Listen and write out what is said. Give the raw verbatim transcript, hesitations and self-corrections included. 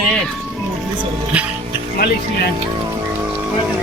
Malaysia.